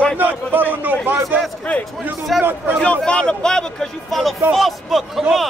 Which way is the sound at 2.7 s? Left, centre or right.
Centre.